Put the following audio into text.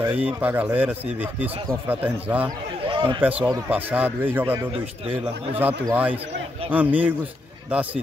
Aí pra galera se divertir, se confraternizar com o pessoal do passado, ex-jogador do Estrela, os atuais, amigos da cidade.